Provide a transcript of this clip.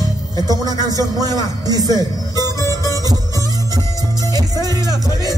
Esto es una canción nueva, dice. Esa es la.